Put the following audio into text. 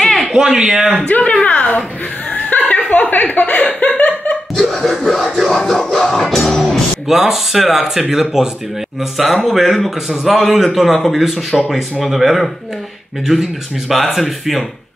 Konju jedan! Đubre malo. Je pobegao. Uglavnom su sve reakcije bile pozitivne. Na samu veridbu kad sam zvao ljude, to onako bili su u šoku, nisu mogli da veruju. Da. Međutim, kad smo izbacili film,